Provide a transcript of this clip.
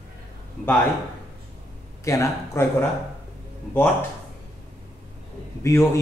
By কেনা, ক্রয় করা। বট, BOUGHT।